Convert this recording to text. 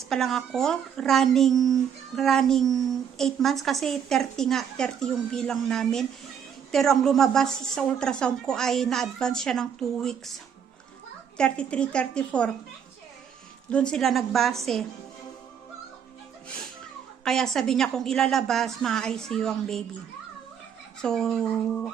Pa lang ako, running 8 months kasi 30 nga, 30 yung bilang namin. Pero ang lumabas sa ultrasound ko ay na-advance siya ng 2 weeks. 33, 34. Doon sila nagbase. Kaya sabi niya kung ilalabas, ma-ICU ang baby. So,